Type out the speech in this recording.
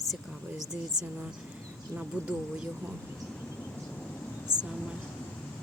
Цікавий. Ось дивіться на будову його саме.